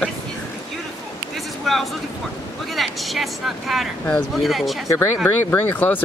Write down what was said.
This is beautiful. This is what I was looking for. Look at that chestnut pattern. That was beautiful. Here, bring it closer.